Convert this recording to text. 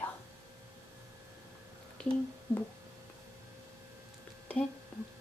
여기 목 밑에.